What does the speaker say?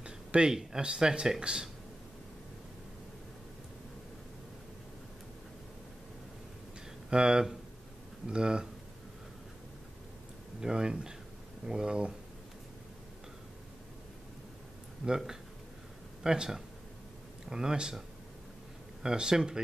B, aesthetics. The joint will look better or nicer. Simply.